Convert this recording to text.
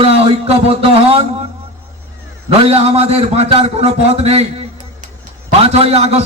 ঐক্যবদ্ধ হন, নইলে আমাদের বাঁচার কোনো পথ নেই। 5ই আগস্ট।